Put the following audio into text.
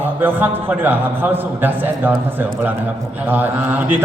Welcome ทุกคนดีกว่าครับ เข้าสู่ Dusk and Dawn คอนเสิร์ตของเรานะครับผมก็ยินดี